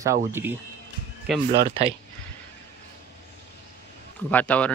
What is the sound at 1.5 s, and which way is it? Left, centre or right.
Speech, right.